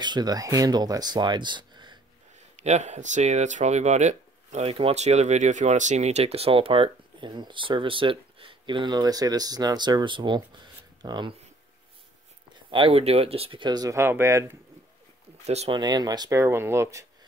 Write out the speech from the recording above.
Actually, the handle that slides. Yeah, let's see, that's probably about it. You can watch the other video if you want to see me take this all apart and service it, even though they say this is non-serviceable. I would do it just because of how bad this one and my spare one looked.